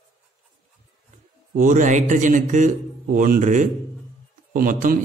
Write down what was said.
ஒரு ஹைட்ரஜனுக்கு 1, இப்போ மொத்தம்.